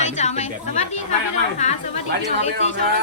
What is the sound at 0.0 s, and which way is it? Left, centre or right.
Chatter, centre.